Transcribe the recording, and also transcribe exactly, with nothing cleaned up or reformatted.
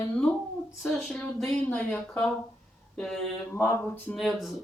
Ну, це ж людина, яка, е, мабуть, не.